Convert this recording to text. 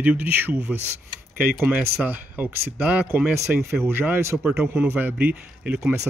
Período de chuvas, que aí começa a oxidar, começa a enferrujar, e seu portão quando vai abrir, ele começa